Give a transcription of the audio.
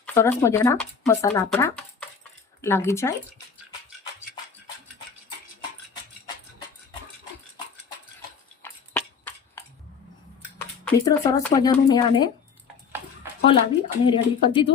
સરસ મજાના મસાલા આપણા લાગી જાય. મિત્રો, સરસ મજાનું મેં આને હલાવી અને રેડી કરી દીધું.